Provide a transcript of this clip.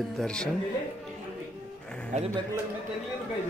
Darshan.